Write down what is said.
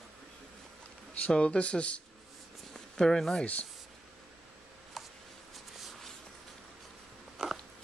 So this is very nice.